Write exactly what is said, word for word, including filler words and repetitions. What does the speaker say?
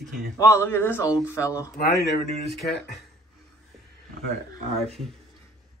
Wow, look at this old fellow. Ronnie never knew this cat. Alright, R I P.